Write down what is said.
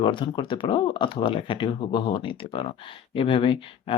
পরিবর্ধন করতে পারো অথবা লেখাটি হুবহু নিতে পারো। এভাবে।